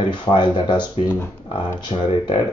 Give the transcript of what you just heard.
File that has been generated.